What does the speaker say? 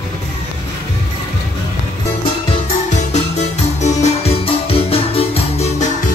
(no speech)